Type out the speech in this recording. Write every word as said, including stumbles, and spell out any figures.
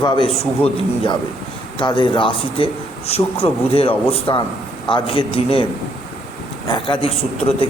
শুভ দিন যাবে। তাদের রাশিতে শুক্র বুধের অবস্থান আজকের দিনে একাধিক সূত্র থেকে।